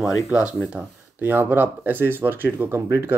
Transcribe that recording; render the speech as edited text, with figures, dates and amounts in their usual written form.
हमारी क्लास में था। तो यहाँ पर आप ऐसे इस वर्कशीट को कंप्लीट कर।